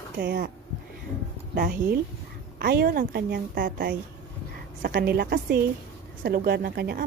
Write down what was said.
Kaya dahil ayaw ng kanyang tatay. Sa kanila kasi, sa lugar ng kanyang